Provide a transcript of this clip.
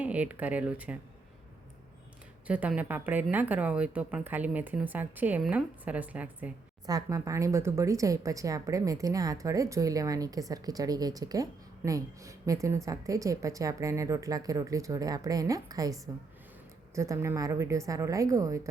Add કરેલું છે. જો તમને પાપડ એડ ના કરવા હોય તો પણ ખાલી મેથીનું શાક છે એમનેમ સરસ લાગશે. શાકમાં પાણી બધું બળી જાય પછી આપણે મેથીને હાથ વડે જોઈ લેવાની કે સરખી ચડી ગઈ છે કે નહીં. મેથીનું શાક થઈ જાય પછી આપણે એને રોટલા કે રોટલી જોડે આપણે એને ખાઈશું. જો તમને મારો વિડીયો સારો લાગ્યો હોય તો